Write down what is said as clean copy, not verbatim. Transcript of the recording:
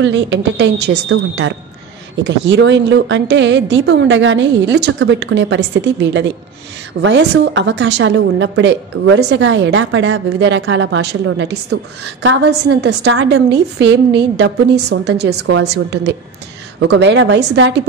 Entertain చేస్తూ ఉంటారు. ఇక హీరోయిన్లు అంటే దీపం ఉండగానే ఇల్లు చక్కబెట్టుకునే పరిస్థితి వీళ్ళది. వయసు, అవకాశాలు ఉన్నప్పుడే వరుసగా ఎడాపడా వివిధ రకాల భాషల్లో నటిస్తూ కావలసినంత స్టార్డమ్ని, ఫేమ్ని, డబ్బుని సొంతం చేసుకోవాల్సి ఉంటుంది. ఒకవేళ వయసు దాటి